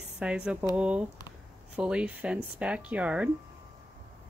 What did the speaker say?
Sizable, fully fenced backyard.